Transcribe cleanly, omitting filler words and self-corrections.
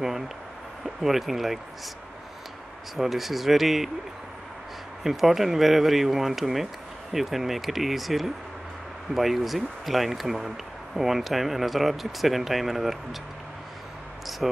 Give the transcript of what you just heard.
Want working like this. So this is very important. Wherever you want to make, you can make it easily by using align command. One time another object, second time another object. So.